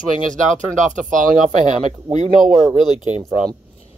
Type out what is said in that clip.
Swing is now turned off to falling off a hammock. We know where it really came from.